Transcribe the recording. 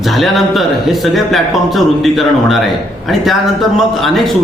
झाल्यानंतर हे सगळे प्लॅटफॉर्मचं रुंदीकरण होणार आहे आणि त्यानंतर मग अनेक सुविधा.